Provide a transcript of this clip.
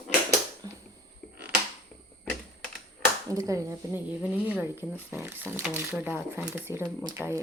ഇത് കഴിഞ്ഞാൽ പിന്നെ ഈവനിങ് കഴിക്കുന്ന സ്നാക്സാണ്. അപ്പോൾ നമുക്ക് ഡാർക്ക് ഫാൻറ്റസിയുടെ മുട്ടായി.